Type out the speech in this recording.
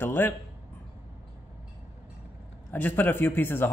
The lip. I just put a few pieces of